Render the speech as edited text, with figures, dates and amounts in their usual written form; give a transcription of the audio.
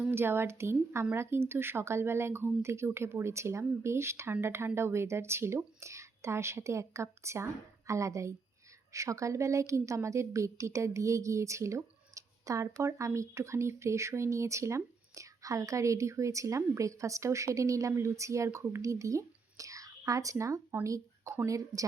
যাওয়ার দিন আমরা কিন্তু সকালবেলায় ঘুম থেকে উঠে পড়েছিলাম। বেশ ঠান্ডা ঠান্ডা ওয়েদার ছিল, তার সাথে এক কাপ চা আলাদাই। সকালবেলায় কিন্তু আমাদের বেডটিটা দিয়ে গিয়েছিল। তারপর আমি একটুখানি ফ্রেশ হয়ে নিয়েছিলাম, হালকা রেডি হয়েছিলাম, ব্রেকফাস্টটাও সেরে নিলাম লুচি আর ঘুগনি দিয়ে। আজ না অনেকক্ষণের।